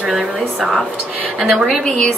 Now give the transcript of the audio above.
Really, really soft. And then we're going to be using